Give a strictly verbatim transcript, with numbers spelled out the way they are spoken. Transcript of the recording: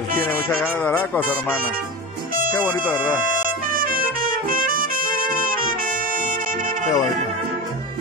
Tiene muchas ganas de hablar con su hermana. Qué bonito, ¿verdad? Qué bonito.